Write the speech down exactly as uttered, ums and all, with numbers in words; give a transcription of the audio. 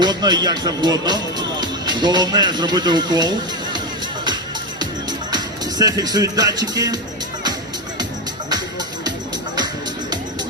Завгодно, як завгодно. Головне — зробити укол. Все фіксують датчики.